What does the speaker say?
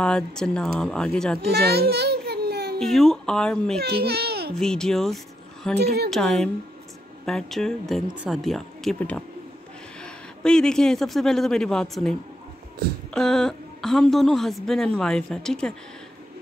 जनाब आगे जाते जाए। You are making videos 100 time better than Sadia, keep it up. भाई देखें, सबसे पहले तो मेरी बात सुने, हम दोनों husband and wife हैं, ठीक है।